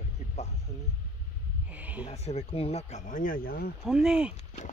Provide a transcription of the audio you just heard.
Aquí pasan, Mira, se ve como una cabaña allá. ¿Dónde?